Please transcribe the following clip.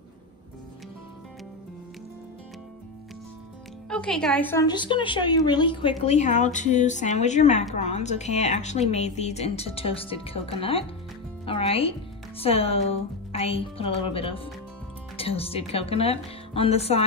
Okay guys, so I'm just gonna show you really quickly how to sandwich your macarons. Okay, I actually made these into toasted coconut. All right, so I put a little bit of toasted coconut on the side.